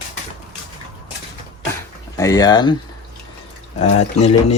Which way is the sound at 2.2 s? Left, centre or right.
Centre.